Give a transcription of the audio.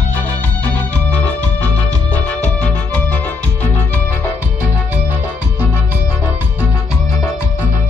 (no speech)